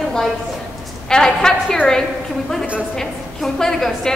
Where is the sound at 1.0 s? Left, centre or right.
Centre.